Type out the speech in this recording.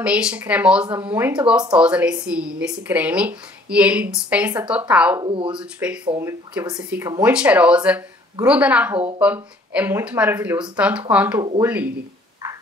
Mecha cremosa muito gostosa nesse creme. E ele dispensa total o uso de perfume, porque você fica muito cheirosa, gruda na roupa, é muito maravilhoso, tanto quanto o Lily.